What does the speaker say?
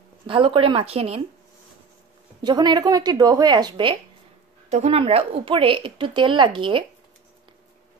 ভালো করে মাখিয়ে নিন। যখন এরকম একটি ডো হয়ে আসবে তখন আমরা উপরে একটু তেল লাগিয়ে।